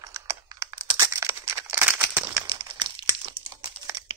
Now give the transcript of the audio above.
(no speech)